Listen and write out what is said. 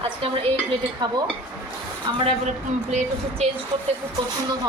আজকে আমরা এই প্লেটে খাবো। আমরা প্লেট হচ্ছে চেঞ্জ করতে খুব পছন্দ হয়।